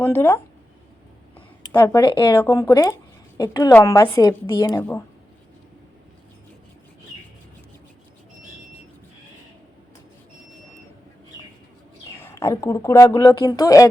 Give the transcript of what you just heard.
বন্ধুরা। তারপরে এরকম করে একটু লম্বা শেপ দিয়ে নেব। আর কুড়কুড়াগুলো কিন্তু।